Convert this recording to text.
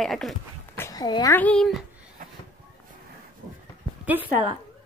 I gotta climb this fella.